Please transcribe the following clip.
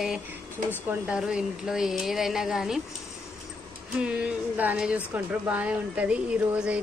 చూసుకుంటారు ఇంట్లో ఏదైనా కానీ బాగానే చూసుకుంటారు, బాగానే ఉంటుంది. ఈ రోజు.